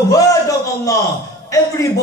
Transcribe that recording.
Word of Allah. Everybody.